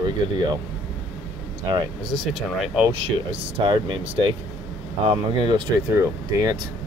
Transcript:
We're good to go. All right, does this say turn right? Oh shoot, I was just tired, made a mistake. I'm gonna go straight through. Dant.